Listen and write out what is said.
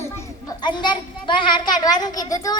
અંદર બહાર કાઢવાનું કીધું તું.